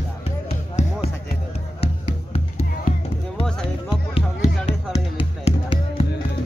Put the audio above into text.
Mo saje de. Mo saje mo pur thang mi jare thale mi khlai.